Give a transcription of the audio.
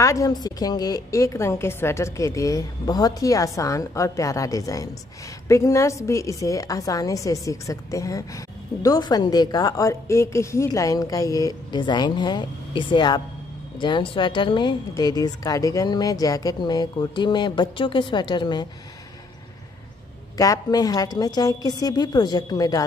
आज हम सीखेंगे एक रंग के स्वेटर के लिए बहुत ही आसान और प्यारा डिज़ाइन। बिगनर्स भी इसे आसानी से सीख सकते हैं। दो फंदे का और एक ही लाइन का ये डिज़ाइन है। इसे आप जेंट्स स्वेटर में, लेडीज़ कार्डिगन में, जैकेट में, कोटी में, बच्चों के स्वेटर में, कैप में, हैट में, चाहे किसी भी प्रोजेक्ट में डाल।